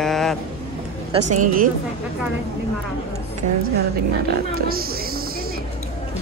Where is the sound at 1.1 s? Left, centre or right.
Right.